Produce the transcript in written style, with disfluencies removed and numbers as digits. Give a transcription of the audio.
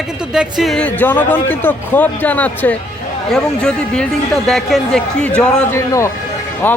কিন্তু দেখছি জনগণ কিন্তু ক্ষোভ জানাচ্ছে এবং যদি বিল্ডিংটা দেখেন যে কি জরাজীর্ণ।